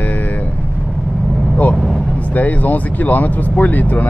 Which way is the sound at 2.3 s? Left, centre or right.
Left.